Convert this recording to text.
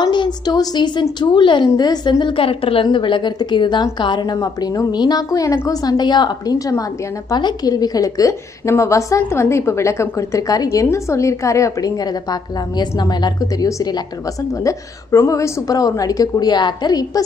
Pandian store season 2லேருந்து Senthil கேரக்டர்லேருந்து விலகிறதுக்கு இதுதான் காரணம் அப்படின்னு, மீனாக்கும் எனக்கும் சண்டையா அப்படின்ற மாதிரியான பல கேள்விகளுக்கு நம்ம வசந்த் வந்து இப்போ விளக்கம் கொடுத்திருக்காரு. என்ன சொல்லியிருக்காரு அப்படிங்கிறத பார்க்கலாம். எஸ், நம்ம எல்லாருக்கும் தெரியும் சீரியல் ஆக்டர் வசந்த் வந்து ரொம்பவே சூப்பராக ஒரு நடிக்கக்கூடிய ஆக்டர். இப்போ